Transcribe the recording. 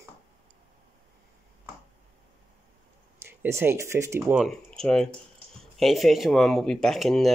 It's H51, so H51 will be back in the